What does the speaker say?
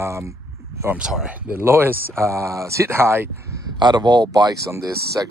I'm sorry, the lowest seat height out of all bikes on this